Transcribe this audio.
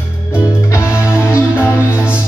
You know it's